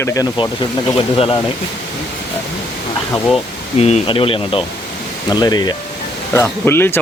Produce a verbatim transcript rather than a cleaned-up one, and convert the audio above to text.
എടുക്കാനും ഫോട്ടോഷൂട്ടിനൊക്കെ പറ്റിയ സ്ഥലമാണ്. അപ്പോൾ അടിപൊളിയാണ് കേട്ടോ, നല്ലൊരു ഏരിയ. അതാ പുല്ലിൽ.